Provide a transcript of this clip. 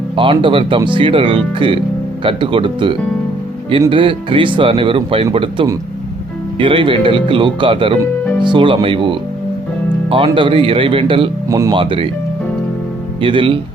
ஆண்டவர் தம் சீடர்களுக்கு கற்றுக் கொடுத்து இன்று கிறிஸ்தவ அனைவரும் பயன்படுத்தும் இறைவேண்டலுக்கு லூக்கா தரும் சூழமைவு. ஆண்டவர் இறைவேண்டல் முன்மாதிரி. இதில்